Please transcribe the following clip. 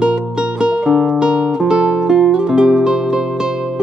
(no speech)